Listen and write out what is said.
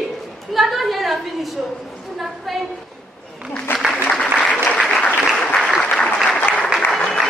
Una don hear am finish o. Una thank you.